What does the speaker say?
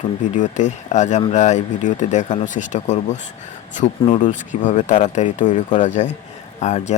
নতুন ভিডিওতে। আজ আমরা এই ভিডিওতে দেখানোর চেষ্টা করব স্যুপ নুডলস কিভাবে তাড়াতাড়ি তৈরি করা যায়। আর